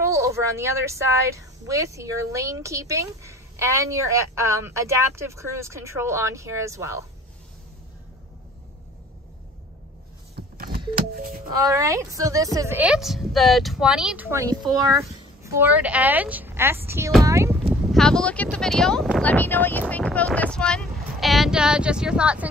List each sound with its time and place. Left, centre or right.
0.0 s a woman's voice: centre
10.3 s power windows: right
11.0 s music: right
11.6 s a woman's voice: centre
17.9 s speech: centre